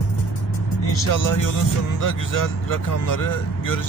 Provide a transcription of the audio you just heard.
İnşallah yolun sonunda güzel rakamları göreceğiz.